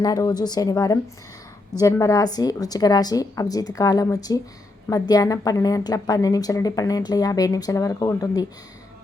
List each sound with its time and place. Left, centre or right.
0.0 s a woman's voice: centre